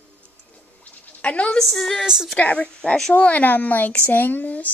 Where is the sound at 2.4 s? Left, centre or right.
Left.